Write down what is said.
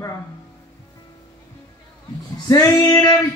You keep saying everything.